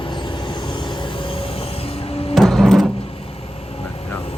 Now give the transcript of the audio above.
นะพี่น้อง